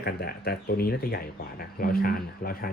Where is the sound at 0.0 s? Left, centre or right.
Left.